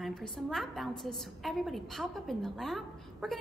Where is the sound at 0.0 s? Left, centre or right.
Centre.